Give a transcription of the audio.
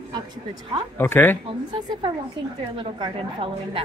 Up to the top. Okay. Almost as if I'm walking through a little garden following that.